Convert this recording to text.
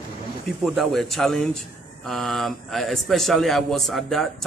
People that were challenged, especially I was at that